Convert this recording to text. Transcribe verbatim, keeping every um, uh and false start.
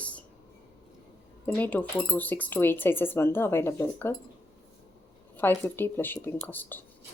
இதுவுமே two four two six two eight sizes வந்து available இருக்குது. Five fifty plus shipping cost.